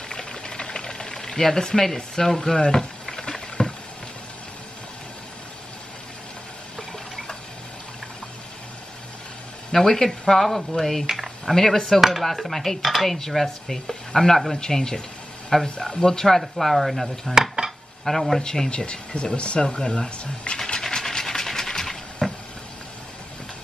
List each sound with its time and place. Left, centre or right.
0.1 s a sound: left
9.7 s speech: centre
12.0 s chopping: centre
13.0 s speech: centre
17.3 s dishes: centre
18.0 s speech: centre
18.9 s speech: left
20.8 s a sound: centre